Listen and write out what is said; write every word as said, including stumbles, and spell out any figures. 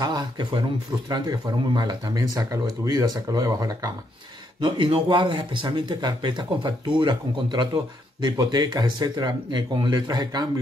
Que fueron frustrantes, que fueron muy malas. También sácalo de tu vida, sácalo debajo de la cama. No, y no guardes especialmente carpetas con facturas, con contratos de hipotecas, etcétera, eh, con letras de cambio.